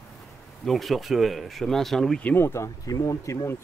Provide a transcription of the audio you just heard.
Donc sur ce chemin Saint-Louis qui monte, hein, qui monte, qui monte,